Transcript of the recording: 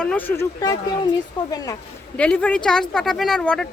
সুযোগটা কেউ মিস করবেন না। ডেলিভারি চার্জ পাঠাবেন আর অর্ডারটা।